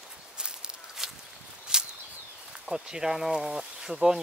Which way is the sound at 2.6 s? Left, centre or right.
Centre.